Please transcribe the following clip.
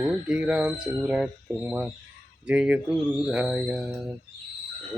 Yogi Ram Surat Kumar Jaya Guru Raya.